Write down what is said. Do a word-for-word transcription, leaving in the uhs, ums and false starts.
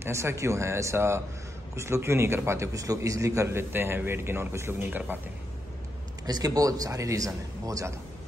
ऐसा क्यों है? ऐसा कुछ लोग क्यों नहीं कर पाते? कुछ लोग इजीली कर लेते हैं वेट गेन और कुछ लोग नहीं कर पाते। इसके बहुत सारे रीज़न हैं, बहुत ज़्यादा।